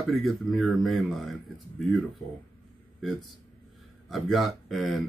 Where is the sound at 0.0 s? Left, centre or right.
Centre.